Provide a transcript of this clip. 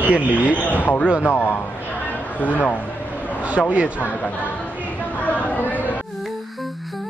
店里好热闹啊，就是那种宵夜场的感觉。